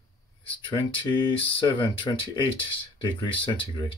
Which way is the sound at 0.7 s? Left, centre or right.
Centre.